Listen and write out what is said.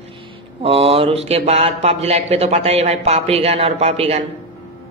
और उसके बाद पबजी लाइट पे तो पता ही है भाई, पापी गन और पापी गन।